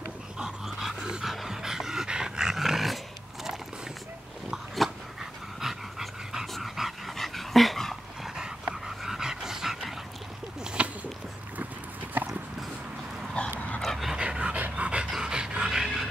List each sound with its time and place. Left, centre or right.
0.4 s dog: centre
5.2 s dog: centre
8.4 s dog: centre
10.6 s a sound: centre
12.2 s a sound: right
13.8 s dog: centre
14.2 s pant: right
14.6 s dog: right
15.0 s dog: centre